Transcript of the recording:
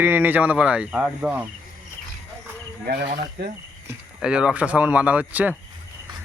নিয়ে নিয়েছে আমাদের পাড়ায়। একদম গাড়ি বানাচ্ছে। এই যে রকস্টার সাউন্ড বাঁধা হচ্ছে।